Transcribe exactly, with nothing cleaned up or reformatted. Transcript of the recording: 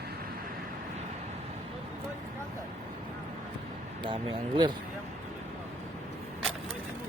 Daming angler.